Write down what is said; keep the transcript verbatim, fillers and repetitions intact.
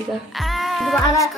दोबारा।